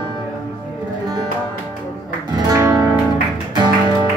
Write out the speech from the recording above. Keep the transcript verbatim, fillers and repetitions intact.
(no speech)